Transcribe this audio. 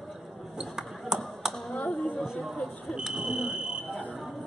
All these pictures.